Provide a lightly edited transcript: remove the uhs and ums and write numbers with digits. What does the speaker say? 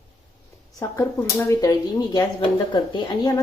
साखर पूर्ण वितळली. मी गॅस बंद करते आणि याला.